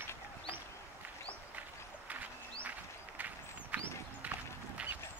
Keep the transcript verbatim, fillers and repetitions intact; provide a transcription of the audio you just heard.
(no speech)